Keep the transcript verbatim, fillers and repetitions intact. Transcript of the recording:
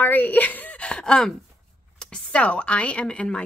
Sorry. um, so I am in my